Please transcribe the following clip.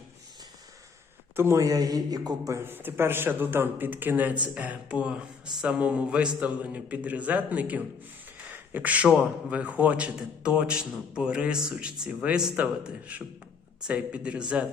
Тому я її і купив. Тепер ще додам під кінець по самому виставленню підрозетників. Якщо ви хочете точно по рисочці виставити, щоб цей підрозетник